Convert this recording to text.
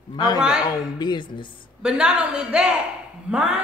Mind your own business. But not only that, mind